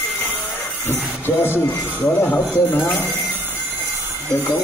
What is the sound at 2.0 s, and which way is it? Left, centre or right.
Speech, left.